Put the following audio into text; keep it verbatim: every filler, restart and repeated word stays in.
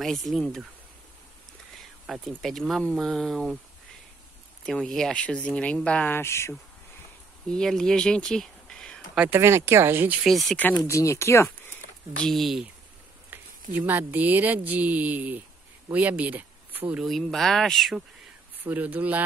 Mais lindo. Ó, tem pé de mamão, tem um riachozinho lá embaixo. E ali a gente... Ó, tá vendo aqui, ó? A gente fez esse canudinho aqui, ó, de, de madeira de goiabeira. Furou embaixo, furou do lado.